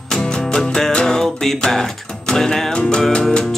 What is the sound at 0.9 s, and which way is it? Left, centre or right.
Music, left.